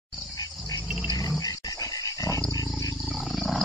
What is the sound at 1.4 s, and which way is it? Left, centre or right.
Dog, left.